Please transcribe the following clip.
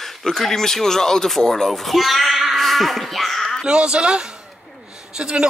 Dan kunnen jullie misschien wel zo'n auto veroorloven. Goed? Ja. Luan, Zella? Zitten we nog